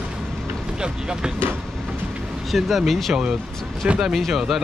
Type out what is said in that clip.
现在民雄有在。